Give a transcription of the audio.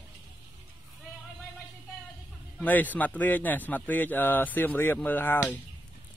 នេះស្មាត់រាជនេះស្មាត់រាជសៀមរាបមើលហើយ។